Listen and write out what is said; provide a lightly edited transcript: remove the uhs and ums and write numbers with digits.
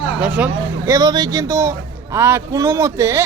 দর্শক, এভাবেই কিন্তু কোনো মতে।